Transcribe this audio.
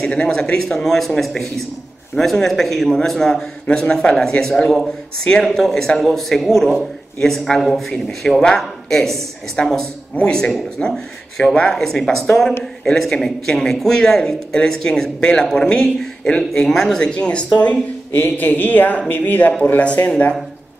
Si tenemos a Cristo no es un espejismo, no es un espejismo, no es una falacia, es algo cierto, es algo seguro y es algo firme. Jehová es, estamos muy seguros, ¿no? Jehová es mi pastor, Él es quien me cuida, Él es quien vela por mí, Él, en manos de quien estoy y que guía mi vida por la senda.